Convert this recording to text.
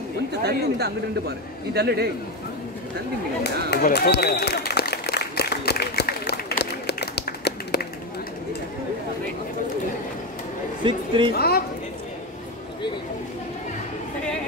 கொஞ்சம் தள்ளி நின்று அங்கிட்டு நின்று பாரு. நீ தள்ளு டேய், தள்ளி நின்று. Super super. 6-3.